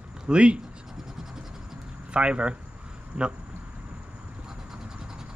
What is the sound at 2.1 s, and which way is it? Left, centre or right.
Speech, right.